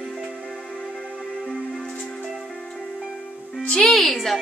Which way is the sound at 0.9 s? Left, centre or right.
Centre.